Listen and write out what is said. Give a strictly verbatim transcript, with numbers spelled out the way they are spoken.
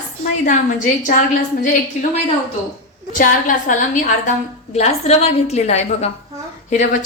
मैदा, म्हणजे चार ग्लास म्हणजे एक किलो मैदा होतो. चार ग्लासाला मी अर्धा ग्लास रवा घेतलेला आहे. बघा, हे रवा.